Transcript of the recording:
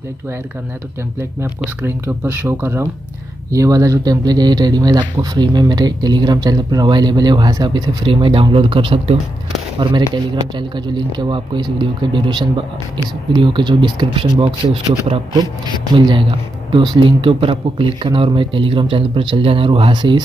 Template को add करना है तो टेम्पलेट में आपको स्क्रीन के ऊपर शो कर रहा हूँ। ये वाला जो टेम्पलेट है ये रेडीमेड आपको फ्री में मेरे टेलीग्राम चैनल पर अवेलेबल है, वहाँ से आप इसे फ्री में डाउनलोड कर सकते हो। और मेरे टेलीग्राम चैनल का जो लिंक है वो आपको इस वीडियो के जो डिस्क्रिप्शन बॉक्स है उसके ऊपर आपको मिल जाएगा। तो उस लिंक के ऊपर आपको क्लिक करना और मेरे टेलीग्राम चैनल पर चल जाना और वहाँ से इस